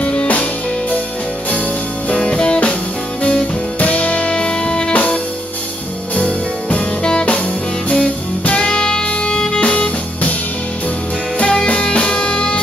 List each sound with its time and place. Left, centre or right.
0.0 s music: left
2.1 s music: left
3.8 s music: left; by 4.9 s centre
4.9 s music: left
8.6 s music: left
9.6 s music: left
11.3 s music: left